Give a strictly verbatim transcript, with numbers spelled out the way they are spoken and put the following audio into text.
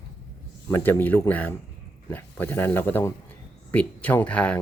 มันจะมีลูกน้ำนะเพราะฉะนั้นเราก็ต้อง ปิดช่องทาง